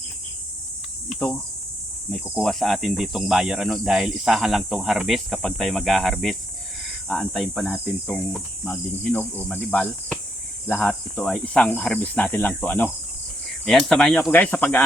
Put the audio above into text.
Ito, may kukuha sa atin ditong buyer ano, dahil isahan lang tong harvest. Kapag tayo mag-harvest, aantayin pa natin tong maging hinog o manibal. Lahat ito ay isang harvest natin lang to ano. Ayan, samahan niyo ako guys sa pag